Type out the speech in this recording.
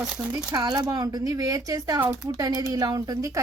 వస్తుంది, చాలా బాగుంటుంది. వేర్ చేస్తే అవుట్పుట్ అనేది ఇలా ఉంటుంది.